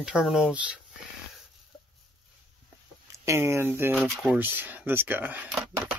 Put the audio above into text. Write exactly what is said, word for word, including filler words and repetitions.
Terminals, and then of course this guy, the